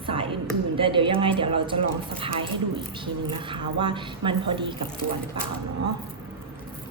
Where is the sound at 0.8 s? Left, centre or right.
Centre.